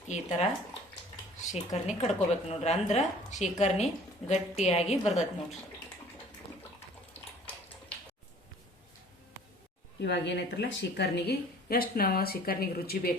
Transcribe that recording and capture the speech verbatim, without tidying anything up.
ಈ ಥರ ಶೀಕರ್ಣಿ ಕಡ್ಕೋಬೇಕು ನೋಡ್ರಿ. ಅಂದ್ರೆ ಶೀಕರ್ಣಿ ಗಟ್ಟಿಯಾಗಿ ಬರ್ತೈತೆ ನೋಡ್ರಿ. ಇವಾಗ ಏನೈತ್ರಲ್ಲ, ಶೀಕರ್ಣಿಗೆ ಎಷ್ಟು ನಾವು ಶೀಕರ್ಣಿಗೆ ರುಚಿ ಬೇಕು.